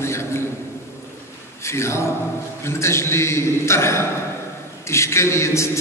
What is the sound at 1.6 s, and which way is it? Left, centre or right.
A man's voice, left.